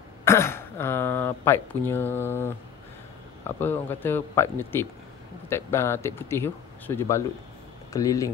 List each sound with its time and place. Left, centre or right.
0.2 s speech: centre